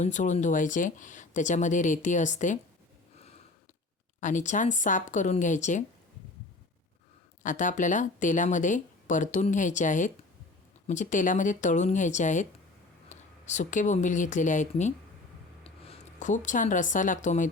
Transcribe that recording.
चोळून धुवायचे, त्याच्यामध्ये रेती असते आणि छान साफ करून घ्यायचे. आता आपल्याला तेलामध्ये परतून घ्यायचे आहेत, म्हणजे तेलामध्ये तळून घ्यायचे आहेत. सुके बोंबील घेतलेले आहेत मी. खूप छान रस्सा लागतो.